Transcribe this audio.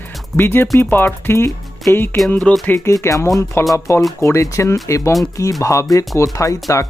BJP প্রার্থী এই কেন্দ্র থেকে কেমন ফলাফল করেছেন এবং কিভাবে কোথায় তাকে।